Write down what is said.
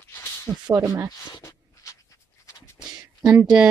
from Photomath. And